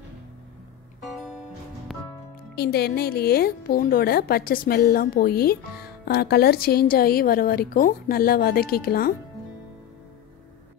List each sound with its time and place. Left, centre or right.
1.1 s music: centre
2.5 s speech: left